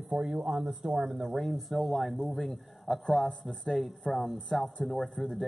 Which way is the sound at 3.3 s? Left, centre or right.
Left.